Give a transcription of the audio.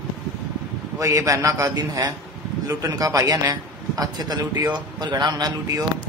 वही ये बहना का दिन है लूटन का, भाइयां ने अच्छे तो लूटियो पर घणा ना लूटियो।